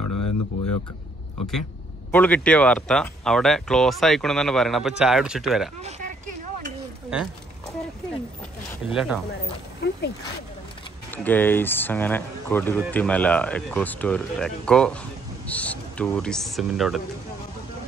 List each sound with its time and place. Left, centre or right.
0.0 s a sound: left
2.0 s speech: centre
5.8 s a sound: right
7.1 s speech: centre
8.8 s speech: centre
11.1 s speech: centre